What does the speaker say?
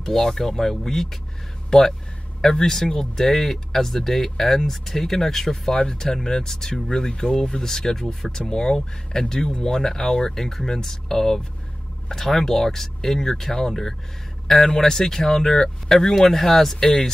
Block out my week, but every single day as the day ends, take an extra 5 to 10 minutes to really go over the schedule for tomorrow and do 1 hour increments of time blocks in your calendar. And when I say calendar, everyone has a